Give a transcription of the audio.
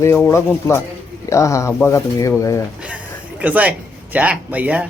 एवढा गुंतला. हा हा हा बघा तुम्ही, हे बघा, हे बघा. कसं आहे चहा भैया?